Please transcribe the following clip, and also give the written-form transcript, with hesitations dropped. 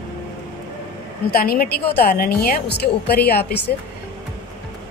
मुल्तानी मिट्टी को उतारना नहीं है, उसके ऊपर ही आप इस।